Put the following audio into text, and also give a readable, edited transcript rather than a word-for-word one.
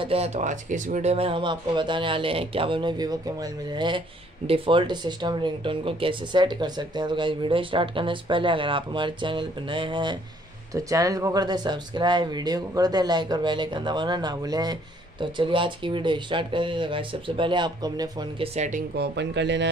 हैं। तो आज की इस वीडियो में हम आपको बताने वाले हैं कि आप अपने वीवो के मोबाइल में जो है default system ringtone को कैसे सेट कर सकते हैं। तो guys video start करने से पहले अगर आप हमारे चैनल पर नए हैं तो चैनल को कर दे सब्सक्राइब, वीडियो को कर दे लाइक और बेल आइकन दबाना ना भूलें। तो चलिए आज की वीडियो स्टार्ट करते हैं। तो गाइस सबसे पहले आपको अपने फ़ोन के सेटिंग को ओपन कर लेना है।